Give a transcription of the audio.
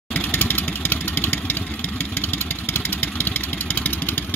(no speech)